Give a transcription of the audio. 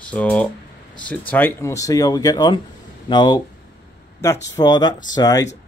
So sit tight and we'll see how we get on. Now that's for that side.